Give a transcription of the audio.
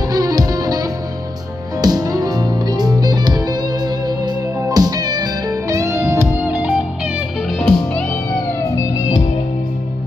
(no speech)